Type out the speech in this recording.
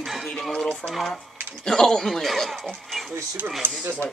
Bleeding a little from that? Only a little. Wait, Superman, he doesn't.